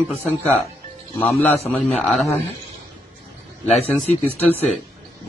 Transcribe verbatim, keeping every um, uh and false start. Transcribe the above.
प्रसंग का मामला समझ में आ रहा है। लाइसेंसी पिस्टल से।